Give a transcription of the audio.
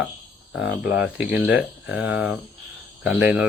പ്ലാസ്റ്റിക്കിന്റെ കണ്ടെയ്നർ.